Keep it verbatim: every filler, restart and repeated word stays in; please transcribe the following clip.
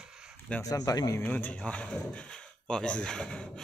两三百米没问题哈，不好意思。